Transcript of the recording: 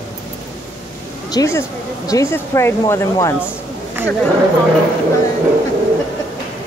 Jesus prayed more than once. I know.